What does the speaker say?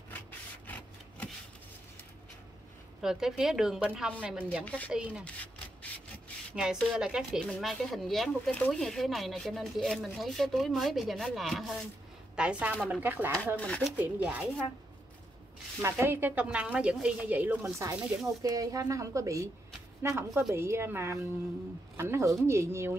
Rồi cái phía đường bên hông này mình vẫn cắt y nè. Ngày xưa là các chị mình may cái hình dáng của cái túi như thế này nè, cho nên chị em mình thấy cái túi mới bây giờ nó lạ hơn. Tại sao mà mình cắt lạ hơn? Mình tiết kiệm vải ha. Mà cái công năng nó vẫn y như vậy luôn, mình xài nó vẫn ok ha, nó không có bị mà ảnh hưởng gì nhiều.